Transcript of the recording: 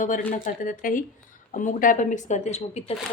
वरण न करता त्यात काही मूग डाळ पण मिक्स करते, त्याच्यामुळे पित्ताचं.